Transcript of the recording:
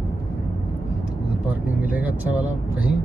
Parking मिलेगा अच्छा वाला कहीं।